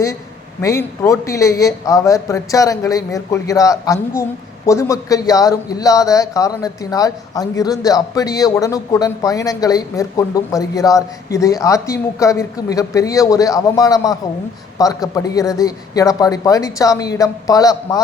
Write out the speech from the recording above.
Main ரோட்டிலேயே அவர் பிரச்சாரங்களை மேற்கொள்கிறார். அங்கும் பொதுமக்கள் யாரும் இல்லாத காரணத்தினால் அங்கிருந்து அப்படியே உடனுக்குடன் பயணங்களை மேற்கொண்டும் வருகிறார். இது அதிமுகவிற்கு மிகப்பெரிய ஒரு அவமானமாகவும் பார்க்கப்படுகிறது. எடப்பாடி பழனிசாமியிடம் பல.